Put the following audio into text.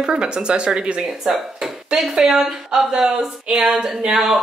Improvement since I started using it. So big fan of those. And now